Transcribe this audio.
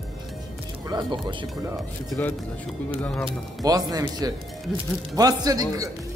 شکلات بخور، شکلات. شکلات بزن، شکلات بزن، غم نخور. باز نمی‌شه. باز شد.